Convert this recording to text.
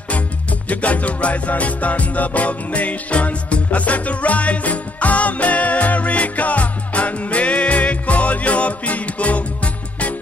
You got to rise and stand above nations. I said to rise, America, and make all your people.